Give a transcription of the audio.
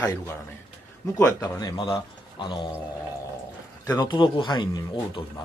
入るからね。向こうやったらね、まだ、手の届く範囲にもおる時も。